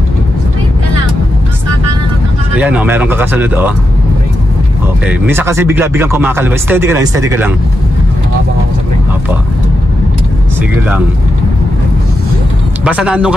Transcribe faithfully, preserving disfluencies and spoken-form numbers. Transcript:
Straight ka lang. Huwag kang kakanan, huwag kang kakanan. Ayan oh, meron ka kasunod oh. Brake. Okay. Minsan kasi bigla-biglang kumakaliwa. Steady ka lang, steady ka lang. Nakabang ako sa brake. Opo. Sige lang. Basta nandun.